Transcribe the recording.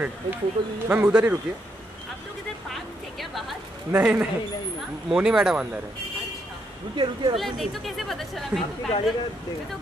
एक फोटो दीजिए। मैम उधर ही रुकिए। आप लोग इधर पार्क थे क्या बाहर? नहीं नहीं, मोनी मैडम अंदर है। अच्छा। रुकिए रुकिए। नहीं तो कैसे पता चला? मैं तो गाड़ी का।